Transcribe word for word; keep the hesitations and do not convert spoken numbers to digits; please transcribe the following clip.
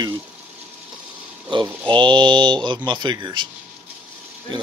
Of all of my figures. You know.